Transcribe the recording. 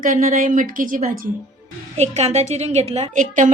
करणार आहे मटकीची भाजी. एक कांदा चिरून घेतला, एक टमाटर.